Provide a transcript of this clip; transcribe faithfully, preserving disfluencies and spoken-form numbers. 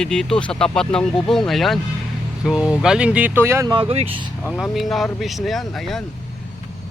Dito sa tapat ng bubong, ayan. So galing dito yan mga gawiks. Ang aming na-harvest na yan, ayan.